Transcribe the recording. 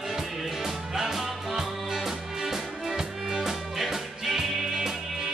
Par enfant.